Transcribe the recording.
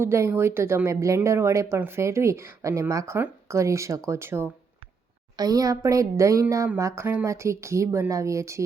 દહીં હોય તો તમે બ્લેન્ડર વડે પણ ફેરવી અને માખણ કરી શકો છો. અહીંયા આપણે દહીંના માખણમાંથી ઘી બનાવીએ છીએ.